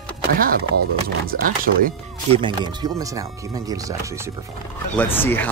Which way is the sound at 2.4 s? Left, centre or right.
Centre.